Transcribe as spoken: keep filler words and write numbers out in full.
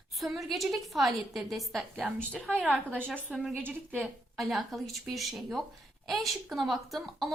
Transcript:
Sömürgecilik faaliyetleri desteklenmiştir. Hayır arkadaşlar, sömürgecilikle alakalı hiçbir şey yok. E şıkkına baktım.